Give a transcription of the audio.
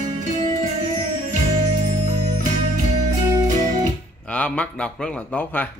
Đó, mắt đọc rất là tốt ha.